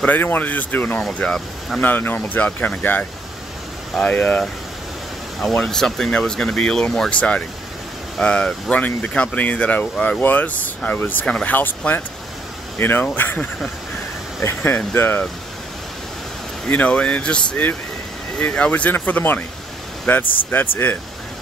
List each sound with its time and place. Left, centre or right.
0.0 s speech: left
1.1 s speech: centre
1.8 s speech: left
5.5 s speech: centre; by 11.2 s left
11.2 s speech: centre
12.7 s speech: left
14.4 s speech: left
16.6 s speech: left